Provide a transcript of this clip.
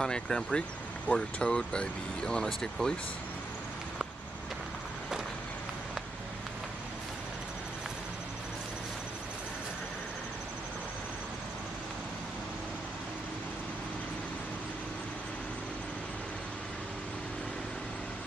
Pontiac Grand Prix, ordered towed by the Illinois State Police.